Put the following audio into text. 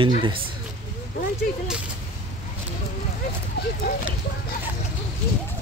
Méndez.